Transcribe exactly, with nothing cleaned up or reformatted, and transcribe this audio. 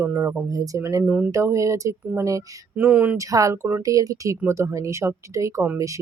অন্যরকম হয়েছে, মানে নুনটাও হয়ে গেছে, মানে নুন ঝাল কোনোটাই আর কি ঠিক মতো হয়নি, সবটাই কম বেশি।